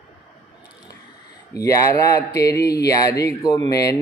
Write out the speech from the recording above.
यारा तेरी यारी को मैंने।